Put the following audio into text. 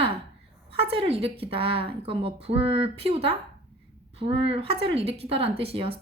화재를 일으키다. 이거 뭐 불 피우다? 불 화재를 일으키다라는 뜻이에요.